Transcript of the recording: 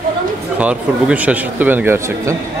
Carrefour bugün şaşırttı beni gerçekten.